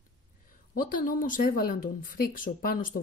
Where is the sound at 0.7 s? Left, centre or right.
Left.